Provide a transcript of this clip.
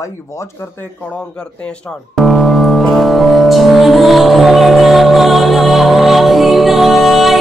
भाई वॉच करते हैं, कौन करते हैं स्टार्ट।